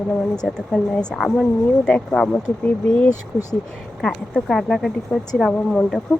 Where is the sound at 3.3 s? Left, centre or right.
Right.